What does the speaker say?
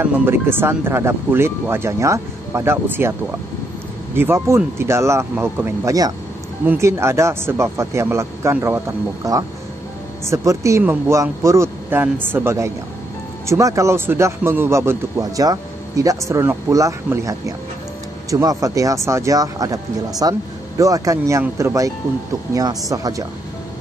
Memberi kesan terhadap kulit wajahnya pada usia tua. Diva pun tidaklah mahu komen banyak. Mungkin ada sebab Fatihah melakukan rawatan muka seperti membuang perut dan sebagainya. Cuma kalau sudah mengubah bentuk wajah, tidak seronok pula melihatnya. Cuma Fatihah saja ada penjelasan, doakan yang terbaik untuknya sahaja.